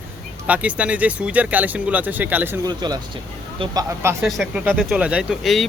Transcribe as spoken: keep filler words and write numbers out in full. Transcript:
পাকিস্তানি যে সুইজের কালেকশনগুলো আছে সেই কালেকশনগুলো চলে আসছে। তো পাশের সেক্টরটাতে চলে যায়। তো এই।